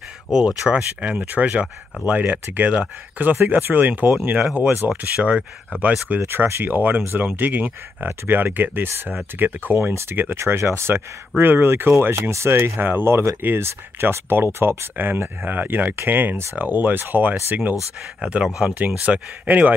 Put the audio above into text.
All the trash and the treasure are laid out together, because I think that's really important. You know, I always like to show basically the trashy items that I'm digging to be able to get this, to get the coins, to get the treasure. So really, really cool. As you can see, a lot of it is just bottle tops and, you know, cans, all those higher signals that I'm hunting. So anyway,